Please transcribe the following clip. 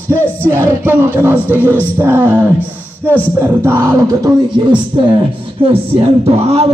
Es cierto lo que nos dijiste. Es verdad lo que tú dijiste. Es cierto.